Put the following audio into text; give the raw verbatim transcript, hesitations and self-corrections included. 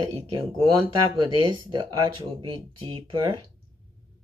You can go on top of this, the arch will be deeper.